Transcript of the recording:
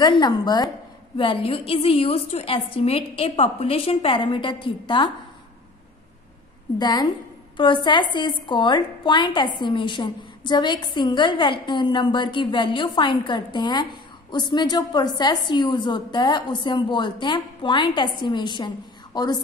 Number value is used to estimate a population parameter theta, then process is called point estimation. जब एक single number की value find करते हैं, उसमें जो प्रोसेस use होता है उसे हम बोलते हैं पॉइंट एस्टिमेशन और उस।